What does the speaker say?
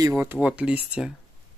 И вот листья.